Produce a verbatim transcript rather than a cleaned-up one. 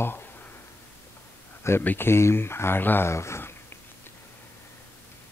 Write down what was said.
That became our love.